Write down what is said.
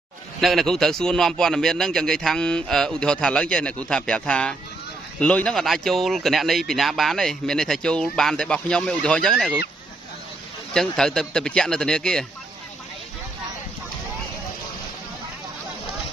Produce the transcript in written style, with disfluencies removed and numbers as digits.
អ្នកគ្រូត្រូវសួរនាំព័ត៌មានហ្នឹងចឹងគេថាឧទាហរណ៍ថាឡើងចេះអ្នកគ្រូថាប្រាប់ថាលុយហ្នឹងអត់អាចចូលគណនីពីណាបានទេមានន័យថាចូលបានតែរបស់ខ្ញុំទេឧទាហរណ៍អញ្ចឹងណាគ្រូអញ្ចឹងត្រូវទៅបញ្ជាក់នៅធនាគារ។